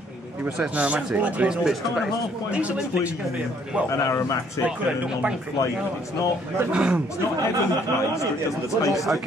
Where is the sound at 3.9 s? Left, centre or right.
Left.